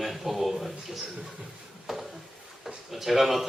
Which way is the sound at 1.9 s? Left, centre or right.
Centre.